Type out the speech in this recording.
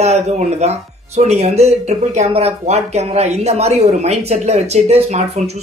இல்லாததும் ஒன்று தான். ஸோ நீங்கள் வந்து triple camera, quad camera இந்த மாதிரி ஒரு மைண்ட் செட்டில் வச்சுட்டு smart phone choose.